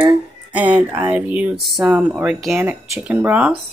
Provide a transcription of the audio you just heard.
And I've used some organic chicken broth.